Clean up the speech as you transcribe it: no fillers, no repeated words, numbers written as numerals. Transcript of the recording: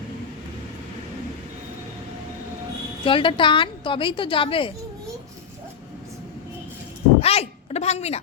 জলটা টান, তবেই তো যাবে। এই, ওটা ভাঙবি না।